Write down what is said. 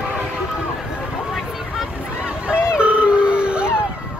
(no speech)